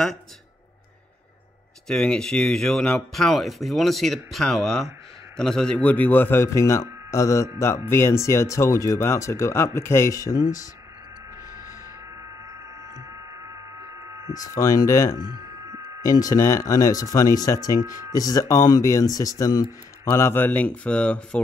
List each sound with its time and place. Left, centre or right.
1.9 s a man's voice: centre
5.8 s speech: left
6.4 s speech: left
14.3 s speech: left
20.1 s speech: left